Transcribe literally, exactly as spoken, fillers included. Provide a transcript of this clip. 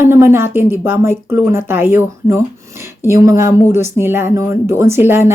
Naman natin, 'di ba, may clue na tayo, no? Yung mga modus nila, no? Doon sila.